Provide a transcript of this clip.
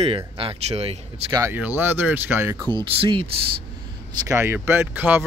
Actually, it's got your leather, it's got your cooled seats, it's got your bed cover.